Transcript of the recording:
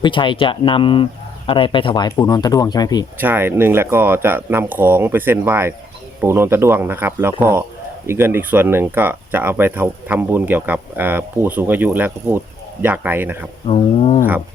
พี่ชัยจะนำอะไรไปถวายปู่นนทด้วงใช่ไหมพี่ ใช่หนึ่งแล้วก็จะนำของไปเส้นไหว้ปู่นนทด้วงนะครับ แล้วก็อีกเงินอีกส่วนหนึ่งก็จะเอาไปทำบุญเกี่ยวกับผู้สูงอายุและก็ผู้ยากไร้นะครับ โอ้ ครับ